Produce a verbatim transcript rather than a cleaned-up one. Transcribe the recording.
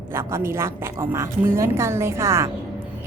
แล้วก็มีรากแตกออกมาเหมือนกันเลยค่ะ